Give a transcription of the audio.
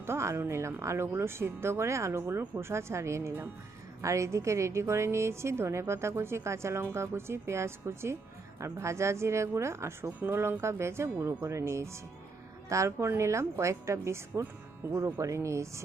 আলু নিলাম। আলুগুলো সিদ্ধ করে আলুগুলোর খোসা ছাড়িয়ে নিলাম। আর এদিকে রেডি করে নিয়েছি ধনে পাতা কুচি, কাঁচা লঙ্কা কুচি, পেঁয়াজ কুচি আর ভাজা জিরে গুঁড়া আর শুকনো লঙ্কা ভেজে গুঁড়ো করে নিয়েছি। তারপর নিলাম কয়েকটা বিস্কুট গুঁড়ো করে নিয়েছি।